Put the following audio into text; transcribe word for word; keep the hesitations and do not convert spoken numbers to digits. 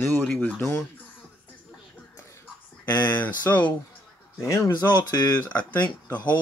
Knew what he was doing. And so the end result is, I think the whole